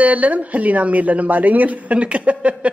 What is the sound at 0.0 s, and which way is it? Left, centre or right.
Speech, right.